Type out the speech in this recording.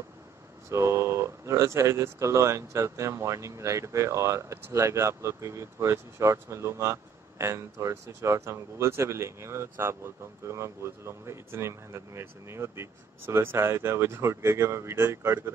सो थोड़ा सा एडजस्ट कर लो एंड चलते हैं मॉर्निंग राइड पे। और अच्छा लगा आप लोग के भी थोड़े से शॉर्ट्स में लूँगा एंड थोड़े से शॉर्ट्स हम गूगल से भी लेंगे। मैं साफ बोलता हूँ क्योंकि मैं गूगल से लूँगा, इतनी मेहनत मेरे से नहीं होती। सुबह 4:30 बजे उठ करके मैं वीडियो रिकॉर्ड करूँ।